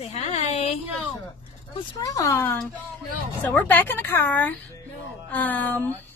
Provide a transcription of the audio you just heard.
Say hi. No. What's wrong? No. So we're back in the car. No.